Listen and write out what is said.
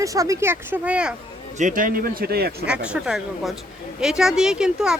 সবই কি 100 ভাইয়া? যেটাই নেবেন সেটাই 100 টাকা। 100 টাকা গজ। এটা দিয়ে কিন্তু।